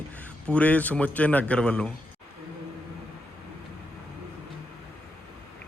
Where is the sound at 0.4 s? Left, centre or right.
Centre.